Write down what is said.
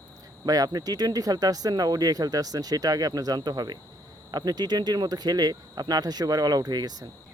ভাই, আপনি টি-20 খেলতে আসছেন না ওডিআই খেলতে আসছেন সেটা আগে আপনার জানতে হবে। আপনি টি-20-র মতো খেলে আপনি 28 ওভারে অল আউট হয়ে গেছেন।